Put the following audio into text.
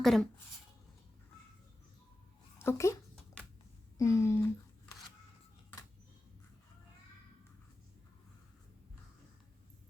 నగరం. ఓకే.